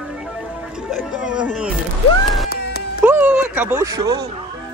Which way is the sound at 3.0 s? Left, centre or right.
Centre.